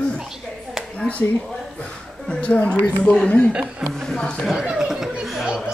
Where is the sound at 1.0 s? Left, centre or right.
Left.